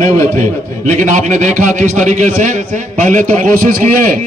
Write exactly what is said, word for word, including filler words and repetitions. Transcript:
हुए थे, लेकिन आपने देखा किस तरीके से पहले तो कोशिश किए।